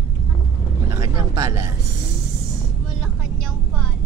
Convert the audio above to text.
Malacanang Palace. Malacanang Palace.